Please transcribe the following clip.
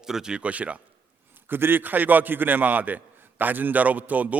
엎드러질 것이라. 그들이 칼과 기근에 망하되 낮은 자로부터.